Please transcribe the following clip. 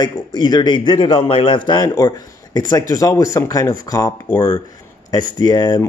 Like either they did it on my left hand, or it's like there's always some kind of cop or SDM.